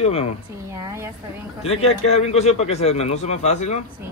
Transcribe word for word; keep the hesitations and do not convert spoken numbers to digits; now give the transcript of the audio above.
Mi amor. Sí, ya, ya está bien cocido. Tiene que quedar bien cocido para que se desmenuce más fácil, ¿no? Sí.